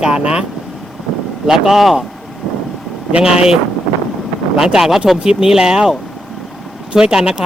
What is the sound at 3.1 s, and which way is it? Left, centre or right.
Speech, centre.